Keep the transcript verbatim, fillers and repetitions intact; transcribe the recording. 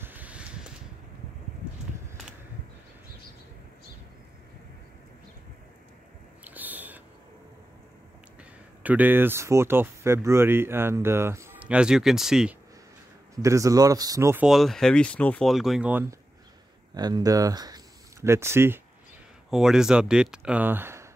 Today is fourth of February, and uh, as you can see, there is a lot of snowfall, heavy snowfall going on, and uh, let's see what is the update. Uh,